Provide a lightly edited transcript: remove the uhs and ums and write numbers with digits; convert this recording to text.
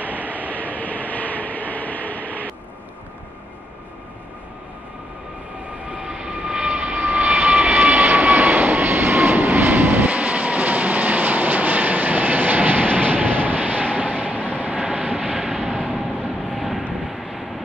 (no speech)